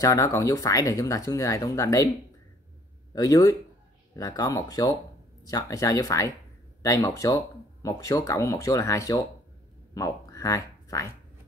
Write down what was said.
Sau đó còn dấu phẩy thì chúng ta xuống đây chúng ta đếm. Ở dưới là có một số, sau dấu phẩy đây một số, một số cộng một số là hai số, 1 2 phẩy.